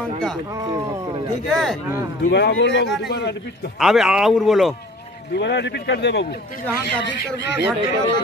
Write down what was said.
ठीक है। दोबारा बोल बाबू, दोबारा रिपीट कर। अबे और बोलो, दोबारा रिपीट कर दे बाबू। तू जहाँ शादी करबा।